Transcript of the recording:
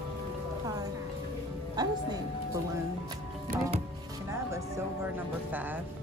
Hi. I just need balloons. Can I have a silver number 5?